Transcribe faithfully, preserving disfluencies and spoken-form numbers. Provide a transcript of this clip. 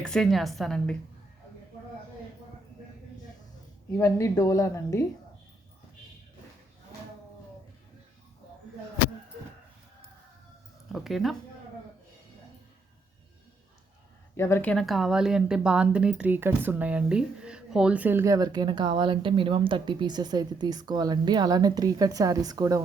Exchange చేస్తానండి. ఇవన్నీ డోలానండి. ఓకేనా? ఎవరికైనా కావాలి అంటే బాందిని త్రీ కట్స్ ఉన్నాయండి. హోల్సేల్గా ఎవరికైనా కావాలంటే minimum thirty pieces అయితే తీసుకోవాలండి. అలానే త్రీ కట్ శారీస్ కూడా.